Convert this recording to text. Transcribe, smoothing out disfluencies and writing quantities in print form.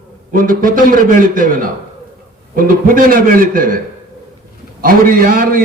ಒಂದು ಕೊತ್ತಂಬರಿ ಬೆಳಿತೇವೆ ನಾವು, ಒಂದು ಪುದೀನ ಬೆಳಿತೇವೆ. ಅವರು ಯಾರು?